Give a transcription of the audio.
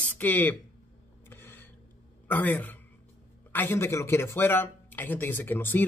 Es que, a ver, hay gente que lo quiere fuera, hay gente que dice que no sirve.